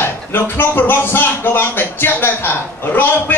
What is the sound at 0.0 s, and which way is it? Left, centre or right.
A man's voice, left.